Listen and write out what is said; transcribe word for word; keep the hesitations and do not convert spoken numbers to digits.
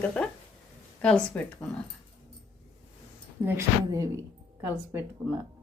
కదా, కలసి పెట్టుకున్నాను. లక్ష్మీదేవి కలసి పెట్టుకున్నాను.